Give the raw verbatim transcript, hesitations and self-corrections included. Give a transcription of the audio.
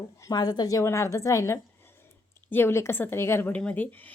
माझं तर जेवण अर्धच राहिलं, जेवले कसं तरी गडबडीमध्ये.